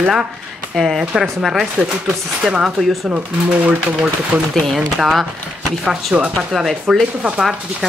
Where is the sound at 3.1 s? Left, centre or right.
Right.